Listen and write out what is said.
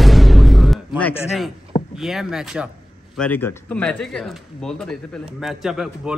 Next. नहीं, ये है मैचा। Very good. तो मैचे के बोल तो रहे थे पहले। मैचा बोल।